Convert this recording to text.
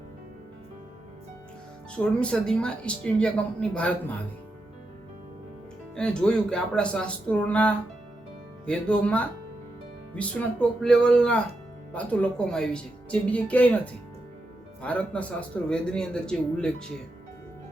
16મી સદીમાં East India company ભારતમાં આવી. એને જોયું કે આપણા શાસ્ત્રોના વેદોમાં વિશ્વના ટોપ લેવલના વાતો લખવામાં આવી છે, જે બીજે ક્યાંય નથી. ભારતના શાસ્ત્રો વેદની અંદર જે ઉલ્લેખ છે.